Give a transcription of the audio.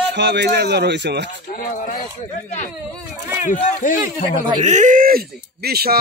সব এই যে জ্বর হয়েছে মাছ। বিশাল।